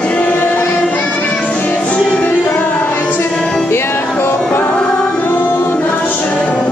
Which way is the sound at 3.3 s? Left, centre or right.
Centre.